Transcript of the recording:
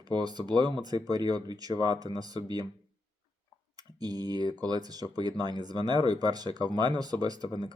По-особливому цей період відчувати на собі. І коли це ще в поєднанні з Венерою, перша, яка в мене особисто виникає.